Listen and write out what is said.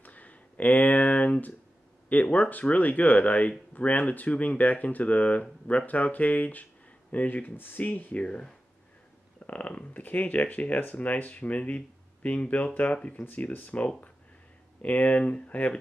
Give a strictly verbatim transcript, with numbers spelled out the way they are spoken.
And it works really good. I ran the tubing back into the reptile cage, and as you can see here, um, the cage actually has some nice humidity being built up. You can see the smoke. And I have a